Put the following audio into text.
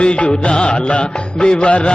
ప్రియురాల వివర.